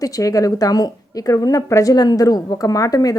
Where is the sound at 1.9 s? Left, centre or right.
Left.